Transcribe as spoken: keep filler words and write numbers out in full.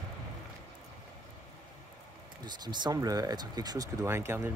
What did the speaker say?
De ce qui me semble être quelque chose que doit incarner le